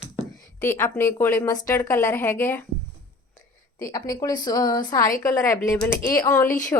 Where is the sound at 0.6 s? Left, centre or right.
Left.